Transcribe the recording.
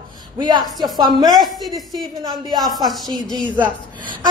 We ask you for mercy this evening on behalf of she, Jesus.